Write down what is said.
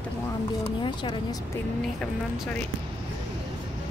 Kita mau ambilnya caranya seperti ini nih teman-teman, sorry.